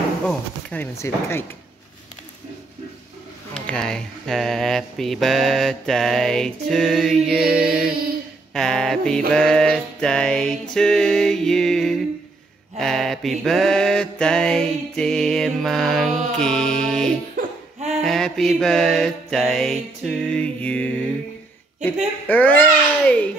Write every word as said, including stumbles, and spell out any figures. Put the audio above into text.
Oh, I can't even see the cake. Okay. Happy birthday to you. Happy birthday to you. Happy birthday, dear monkey. Happy birthday to you. Hip hip hooray!